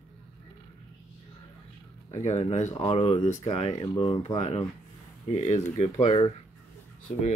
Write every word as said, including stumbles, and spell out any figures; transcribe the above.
I got a nice auto of this guy in Bowman Platinum. He is a good player. So we